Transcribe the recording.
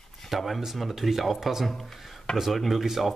Dabei müssen wir natürlich aufpassen oder sollten möglichst aufpassen,